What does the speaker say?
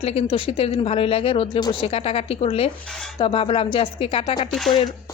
কিন্তু শীতের দিন ভালোই লাগে রোদ্রে বসে কাটাকাটি করলে। তো ভাবলাম যে আজকে কাটাকাটি করে।